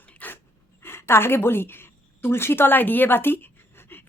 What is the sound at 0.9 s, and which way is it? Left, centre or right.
A woman's voice, left.